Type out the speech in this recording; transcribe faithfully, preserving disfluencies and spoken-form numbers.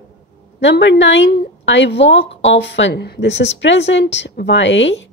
Number nine, I walk often. This is present, Y.